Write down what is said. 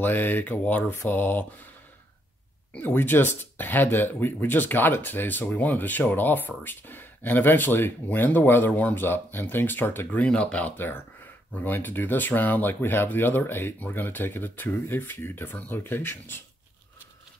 Lake, a waterfall. We just got it today, so we wanted to show it off first. And eventually, when the weather warms up and things start to green up out there, we're going to do this round like we have the other 8, and we're going to take it to a few different locations.